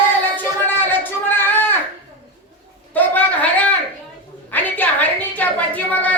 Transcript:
लक्ष्मणा लक्ष्मणा, तो बघ हरण आणि त्या हरणीच्या पाठीमागा.